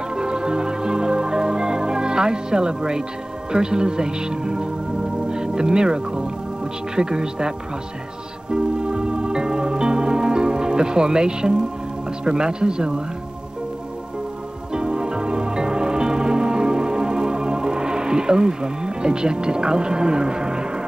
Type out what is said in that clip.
I celebrate fertilization, the miracle which triggers that process. The formation of spermatozoa, the ovum ejected out of the ovary.